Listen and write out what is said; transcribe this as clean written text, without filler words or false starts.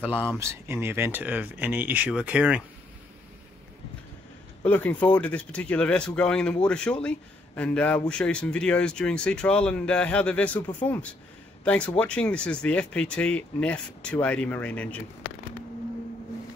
Alarms in the event of any issue occurring. We're looking forward to this particular vessel going in the water shortly, and we'll show you some videos during sea trial and how the vessel performs. Thanks for watching. This is the FPT NEF 280 marine engine.